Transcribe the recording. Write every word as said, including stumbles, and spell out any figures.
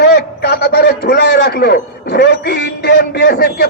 কাঁটাতারে ঝুলায় রাখলো, সেও কি ইন্ডিয়ান বিএসএফ কে?